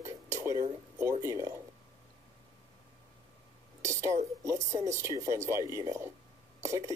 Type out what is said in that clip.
Twitter, or email. To start, let's send this to your friends via email. Click the